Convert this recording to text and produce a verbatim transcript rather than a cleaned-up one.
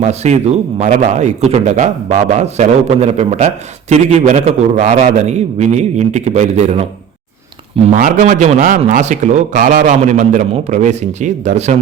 మసీదు మరలా ఎక్కుచుండగా బాబా సెలవు పొందిన పిమ్మట తిరిగి వెనకకు రారాదని విని ఇంటికి బయలుదేరెను. మార్గమధ్యమున నాసిక్లో కాలారాముని మందిరము ప్రవేశించి దర్శనం.